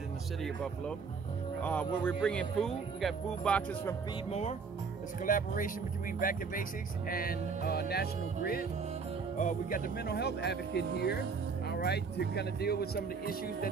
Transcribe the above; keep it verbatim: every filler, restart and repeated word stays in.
In the city of Buffalo, uh, where we're bringing food. We got food boxes from Feedmore. It's a collaboration between Back to Basics and uh, National Grid. Uh, we got the mental health advocate here, all right, to kind of deal with some of the issues that